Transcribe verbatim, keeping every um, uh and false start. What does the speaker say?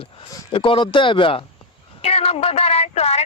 এ কোনতে আইবা? তিরানব্বই বেড়াইছো।